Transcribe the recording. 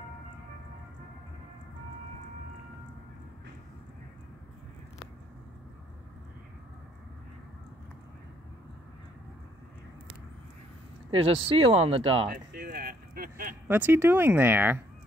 There's a seal on the dock. I see that. What's he doing there?